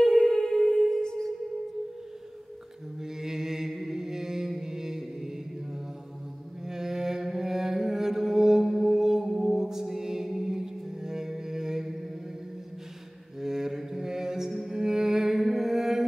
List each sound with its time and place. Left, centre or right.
0.3 s music: centre
3.0 s mantra: centre
8.6 s music: centre
8.9 s music: centre
13.4 s mantra: centre
14.7 s music: centre